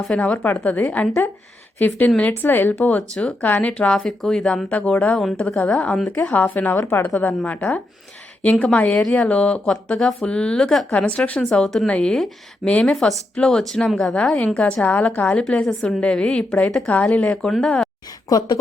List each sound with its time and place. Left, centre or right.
0.2 s a woman's voice: centre
18.3 s a woman's voice: left